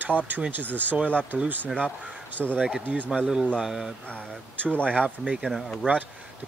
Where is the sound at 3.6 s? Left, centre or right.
Centre.